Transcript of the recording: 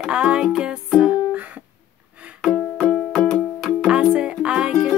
I guess I say I guess.